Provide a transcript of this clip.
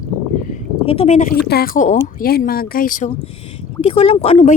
Ito may nakita ko, oh. Yan mga guys, oh. Hindi ko alam kung ano ba.